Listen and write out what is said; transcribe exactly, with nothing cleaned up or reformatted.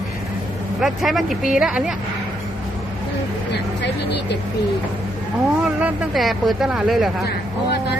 แล้วใช้มากี่ปีแล้วอันเนี้ย คือเนี่ยใช้ที่นี่เจ็ดปี อ๋อ เริ่มตั้งแต่เปิดตลาดเลยเหรอคะ จ้ะเพราะว่าตอน